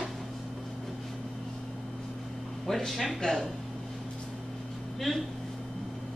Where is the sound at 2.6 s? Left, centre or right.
Centre.